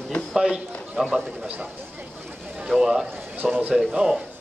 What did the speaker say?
いっぱい頑張ってきました。今日はその成果を。